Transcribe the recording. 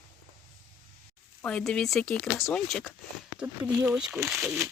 Ой, дивіться, який красунчик. Тут під гілочкою стоїть.